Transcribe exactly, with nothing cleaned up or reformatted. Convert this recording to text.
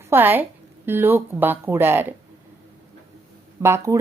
পায় লোক বাঁকুড়ার। বাঁকুড়া।